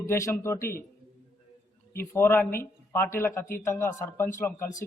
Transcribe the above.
ఉద్దేశంతో ఈ ఫోరాన్ని పార్టీలకు అతీతంగా సర్పంచ్లం కలిసి.